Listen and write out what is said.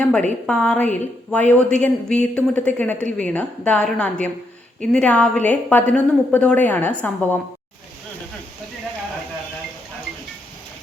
പടി പാറയിൽ വയോധികൻ വീട്ടുമുറ്റത്തെ കിണറ്റിൽ വീണ് ദാരുണാന്ത്യം. ഇന്ന് രാവിലെ 11:30ഓടെയാണ് സംഭവം.